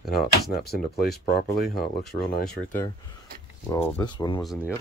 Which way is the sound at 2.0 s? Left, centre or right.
Centre.